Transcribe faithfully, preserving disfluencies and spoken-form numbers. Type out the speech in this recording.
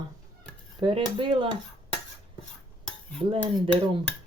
Перебила блендером.